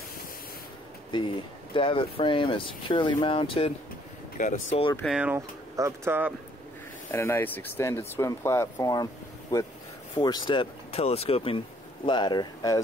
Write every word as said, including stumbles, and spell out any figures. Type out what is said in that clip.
The davit frame is securely mounted. Got a solar panel up top and a nice extended swim platform with four-step telescoping ladder as